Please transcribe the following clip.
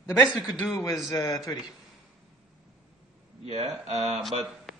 The best we could do was 30. Yeah, but.